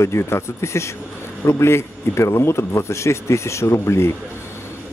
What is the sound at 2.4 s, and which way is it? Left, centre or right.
Speech, left.